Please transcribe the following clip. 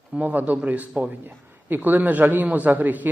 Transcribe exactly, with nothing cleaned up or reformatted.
Умова доброї сповіді. І коли ми жаліємо за гріхи,